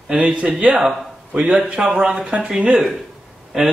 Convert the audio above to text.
And he said, yeah, well, you like to travel around the country nude. And